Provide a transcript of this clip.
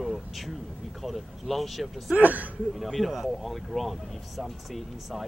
Two, we call it long shaft spoon. Made a hole on the ground. If something inside.